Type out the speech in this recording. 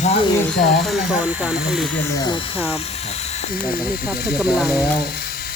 นี่ครับขั้นตอนการผลิตนะครับ นี่ครับท่านกำลัง แล้ว